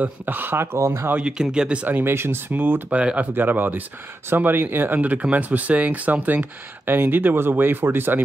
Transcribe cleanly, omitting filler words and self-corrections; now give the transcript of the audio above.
a hack on how you can get this animation smooth, but I forgot about this. Somebody under the comments was saying something, and indeed there was a way for this animation.